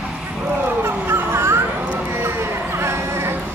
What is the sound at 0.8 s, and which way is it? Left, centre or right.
Dog, right.